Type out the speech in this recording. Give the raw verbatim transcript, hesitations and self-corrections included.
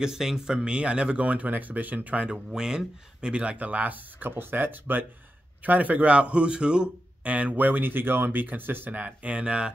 Biggest thing for me, I never go into an exhibition trying to win, maybe like the last couple sets, but trying to figure out who's who and where we need to go and be consistent at. And uh,